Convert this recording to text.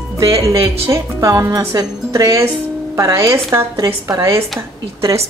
de leche. Van a ser 3 para esta, 3 para esta y 3